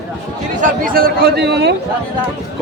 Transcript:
30 আর 20,000 কত দিবি মামু?